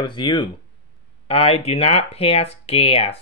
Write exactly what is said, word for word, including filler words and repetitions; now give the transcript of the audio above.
Was you. I do not pass gas.